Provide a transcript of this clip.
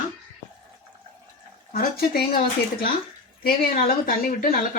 அரைச்ச தேங்காவை சேர்த்துக்கலாம். தேவையான அளவு தண்ணி விட்டு நல்லா.